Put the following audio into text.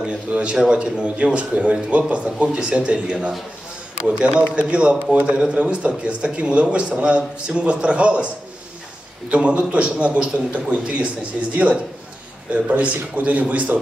Мне эту очаровательную девушку и говорит: вот, познакомьтесь, это Лена. Вот, и она вот ходила по этой ретро-выставке с таким удовольствием, она всему восторгалась. И думаю, ну точно, надо будет что-нибудь такое интересное себе сделать, провести какую-то или выставку.